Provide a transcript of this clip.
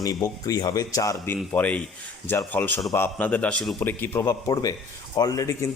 বক্রি হবে 4 দিন পরেই, যার ফলস্বরূপ আপনাদের রাশির উপরে কি প্রভাব পড়বে অলরেডি কিন্তু।